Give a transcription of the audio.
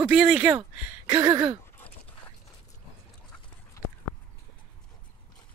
Billy, go. Go, go, go.